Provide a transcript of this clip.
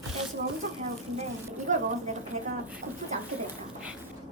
내가 지금 엄청 배가 고픈데 이걸 먹어서 내가 배가 고프지 않게 될까?